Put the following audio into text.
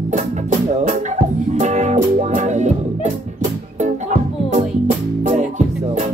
Hello. Hello. Good boy. Thank you so much.